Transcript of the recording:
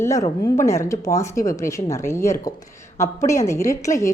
ரொம்ப நிறைஞ்சு positive vibration நிறைய இருக்கும். அப்படி அந்த இருட்டில்.